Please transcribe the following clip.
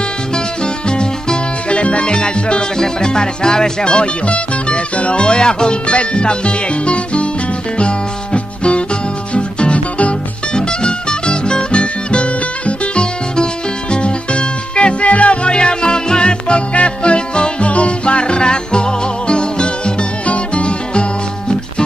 Dígale también al suegro que se prepare, se lave ese joyo, que se lo voy a romper también. Que se lo voy a mamar porque estoy como un barraco.